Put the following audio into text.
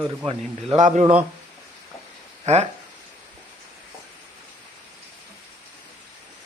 ഒരു പണിയുണ്ട് ഇല്ലടാ ബ്രൂണോ. ഏ?